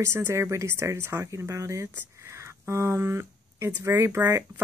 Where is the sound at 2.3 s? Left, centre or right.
Right.